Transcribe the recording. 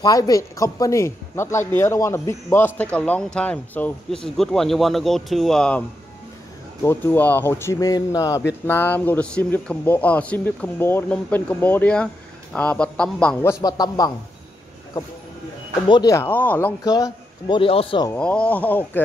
Private company, not like the other one. A big bus take a long time. So this is good one. You want to go to Ho Chi Minh, Vietnam, go to Siem Reap, Cambodia, Siem Reap, Cambodia, Phnom Penh, Cambodia, Battambang. What's Battambang? Cambodia. Oh, Longker, Cambodia also. Oh, okay.